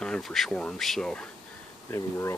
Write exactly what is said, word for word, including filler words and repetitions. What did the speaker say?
Time for swarms, so maybe we're